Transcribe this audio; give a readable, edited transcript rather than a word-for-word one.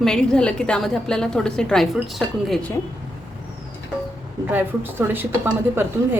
Melt झालं की त्यामध्ये आपल्याला थोडेसे ड्रायफ्रूट्स टाकून घ्यायचे. ड्रायफ्रूट्स थोडेसे तुपामध्ये परतून घ्यायचे.